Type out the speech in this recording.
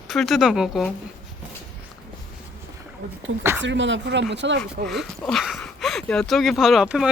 풀 뜯어 먹어. 어디 돈 쓸 만한 풀 한번 찾아볼까 우리? 야, 저기 바로 앞에만.